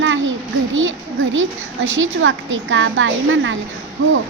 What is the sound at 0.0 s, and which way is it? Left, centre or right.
A child's voice, right.